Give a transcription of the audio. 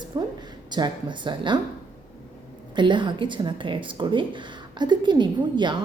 Spoon chat masala ಎಲ್ಲ ಹಾಕಿ ಚೆನ್ನಾಗಿ ಕೈ ಆಡಿಸ್ಕೊಳ್ಳಿ. ಅದಕ್ಕೆ ನೀವು ಯಾವ